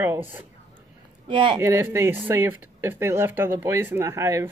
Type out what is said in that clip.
Girls. Yeah. And if they left all the boys in the hive,